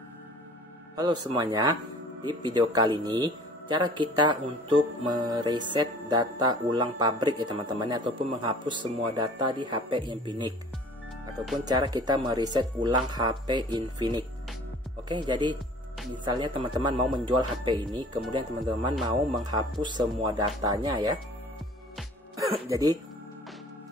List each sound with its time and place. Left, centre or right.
0.9 s speech: centre
11.6 s speech: centre
22.4 s music: centre